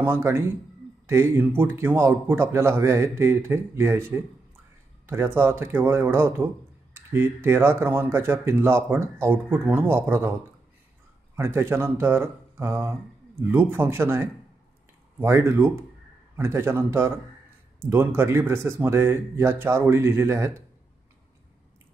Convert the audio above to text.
क्रमांक आणि ते इनपुट किंवा आउटपुट आपल्याला हवे आहे ते इथे लिहायचे. तर याचा अर्थ केवळ एवढा होतो की 13 क्रमांकाच्या पिनला आपण आउटपुट म्हणून वापरत आहोत. आणि त्याच्यानंतर लूप फंक्शन आहे, व्हॉइड लूप, आणि त्याच्यानंतर दोन कर्ली ब्रेसेसमध्ये या चार ओळी लिहिलेल्या आहेत.